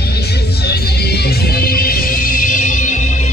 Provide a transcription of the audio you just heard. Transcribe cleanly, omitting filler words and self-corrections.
(no speech)